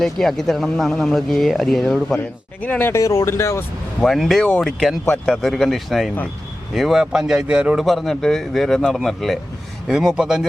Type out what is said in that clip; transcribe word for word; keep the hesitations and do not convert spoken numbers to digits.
ആക്കി തരണം എന്നാണ് നമ്മൾ ഈ അധികാരികളോട് പറയുന്നത്. എങ്ങനെയാണ് ചേട്ടാ ഈ റോഡിന്റെ അവസ്ഥ? വണ്ടി ഓടിക്കാൻ പറ്റാത്തൊരു കണ്ടീഷനായിട്ടുണ്ട്. ഈ വ- പഞ്ചായത്തുകാരോട് പറഞ്ഞിട്ട് ഇതുവരെ നടന്നിട്ടില്ലേ. ഇത് മുപ്പത്തഞ്ച്.